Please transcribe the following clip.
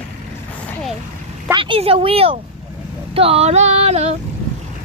Okay. That is a wheel. Da da da.